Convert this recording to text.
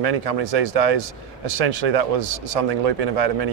Many companies these days, essentially that was something Loope innovated many